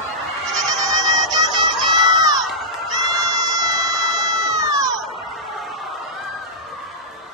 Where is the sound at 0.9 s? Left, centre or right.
Centre.